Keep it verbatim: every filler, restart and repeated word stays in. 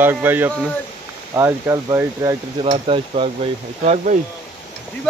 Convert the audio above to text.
अशफाक भाई अपना आजकल भाई ट्रैक्टर चलाता है। अशफाक भाई, अशफाक भाई।